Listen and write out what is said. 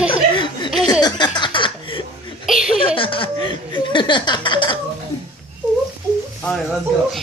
Alright, let's go.